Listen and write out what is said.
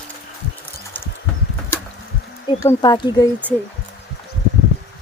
એ પણ પાકી ગયું છે.